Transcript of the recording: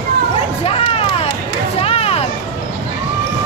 Good job. Good job.